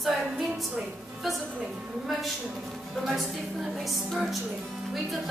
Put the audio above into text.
So mentally, physically, emotionally, but most definitely spiritually, we did.